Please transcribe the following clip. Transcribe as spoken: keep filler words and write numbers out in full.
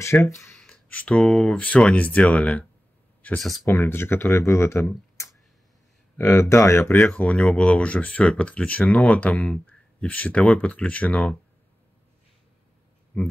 Вообще, что все они сделали. Сейчас я вспомню, даже который был это. Э, да, я приехал, у него было уже все и подключено, там и в щитовой подключено.